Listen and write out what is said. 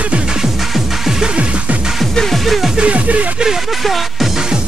Giddy up, giddy up, giddy up, giddy up, giddy up, let's go.